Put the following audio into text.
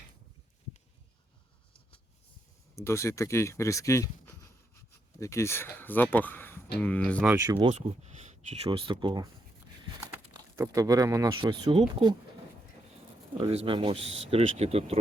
Досить такий різкий якийсь запах, не знаю, чи воску, чи чогось такого. Тобто беремо нашу ось цю губку, візьмемо ось з кришки тут.